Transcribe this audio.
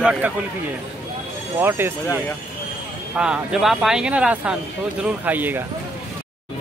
मटका कुल्फी है, बहुत टेस्टी है। हाँ, जब आप आएंगे ना राजस्थान तो ज़रूर खाइएगा।